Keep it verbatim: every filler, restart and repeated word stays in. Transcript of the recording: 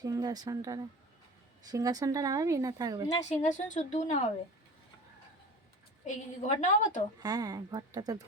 সিংহাসনটা না সিংহাসনটা নামাবি না থাকবে? না, সিংহাসন শুদ্ধ না হবে। এই ঘর নামাবো তো? হ্যাঁ, ঘরটা তো।